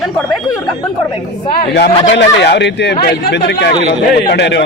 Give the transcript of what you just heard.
ಕೊಡ್ಬೇಕು, ಇವ್ರಿಗೆ ಅಪ್ಪನ್ ಕೊಡ್ಬೇಕು. ಈಗ ಮೊಬೈಲ್ ಅಲ್ಲಿ ಯಾವ ರೀತಿ ಬೆದರಿಕೆ ಹಾಕಿರೋದು, ಒತ್ತಡ.